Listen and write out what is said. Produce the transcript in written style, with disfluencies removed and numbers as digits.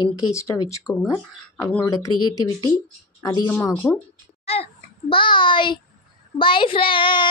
என்கேஜ்டாக வச்சுக்கோங்க. அவங்களோட க்ரியேட்டிவிட்டி அதிகமாகும். Bye bye friends.